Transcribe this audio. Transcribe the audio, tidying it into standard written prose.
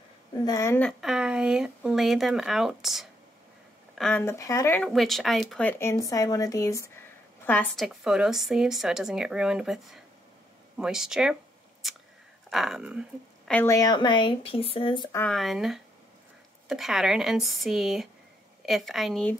Then I lay them out on the pattern, which I put inside one of these plastic photo sleeves so it doesn't get ruined with moisture. I lay out my pieces on the pattern and see if I need